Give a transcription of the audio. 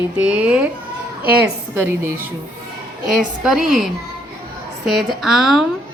રીતે એસ કરી દઈશું. એસ કરી સહેજ આમ.